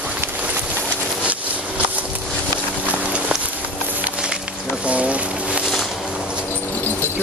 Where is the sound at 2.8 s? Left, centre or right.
Right.